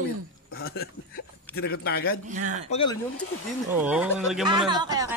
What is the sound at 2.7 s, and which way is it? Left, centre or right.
Speech, centre.